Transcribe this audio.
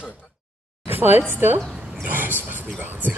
Gefällt's dir? Ja, das macht mich wahnsinnig.